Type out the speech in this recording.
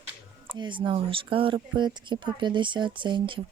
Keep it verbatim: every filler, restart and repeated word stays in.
І знову шкарпетки по п'ятдесят центів.